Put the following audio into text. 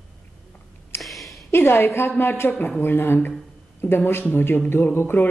Idáig hát már csak megvolnánk, de most nagyobb dolgokról.